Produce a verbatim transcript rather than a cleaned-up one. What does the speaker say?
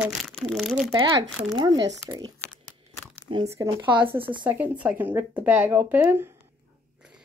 In a little bag for more mystery. I'm just gonna pause this a second so I can rip the bag open.